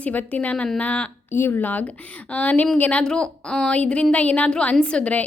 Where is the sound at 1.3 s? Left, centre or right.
Left.